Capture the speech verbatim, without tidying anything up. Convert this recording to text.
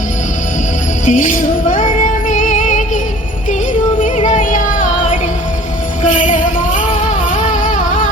തിരുവരമേകി തിരുവിളയാടി കളവാ.